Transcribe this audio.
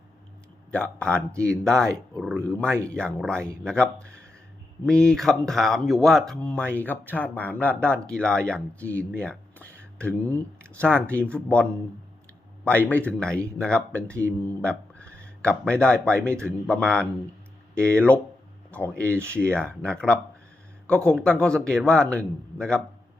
จะผ่านจีนได้หรือไม่อย่างไรนะครับ มีคำถามอยู่ว่าทำไมครับชาติมหาอำนาจด้านกีฬาอย่างจีนเนี่ย ถึงสร้างทีมฟุตบอล ไปไม่ถึงไหนนะครับ เป็นทีมแบบ กลับไม่ได้ไปไม่ถึงประมาณ A ลบของเอเชียนะครับ ก็คงตั้งข้อสังเกตว่า1นะครับ